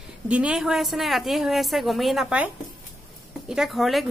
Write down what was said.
দিনেই হৈ আছে নে ৰাতিয়ে হৈ আছে গমেই নাপায়। এতিয়া ঘৰলৈ।